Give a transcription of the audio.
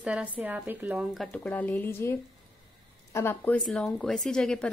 तरह से आप एक लौंग का टुकड़ा ले लीजिए। अब आपको इस लौंग को ऐसी जगह पर